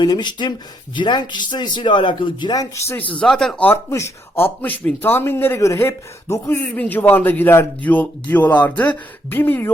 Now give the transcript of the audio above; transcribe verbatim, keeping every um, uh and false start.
Söylemiştim. Giren kişi sayısıyla alakalı, giren kişi sayısı zaten artmış altmış bin. Tahminlere göre hep dokuz yüz bin civarında girer diyor, diyorlardı. bir milyon.